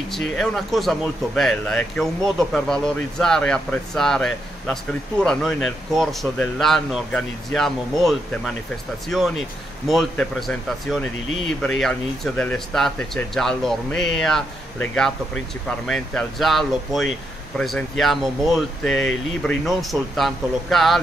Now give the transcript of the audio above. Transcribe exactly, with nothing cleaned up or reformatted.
È una cosa molto bella, è che è un modo per valorizzare e apprezzare la scrittura. Noi nel corso dell'anno organizziamo molte manifestazioni, molte presentazioni di libri. All'inizio dell'estate c'è Giallo Ormea, legato principalmente al giallo, poi presentiamo molti libri non soltanto locali.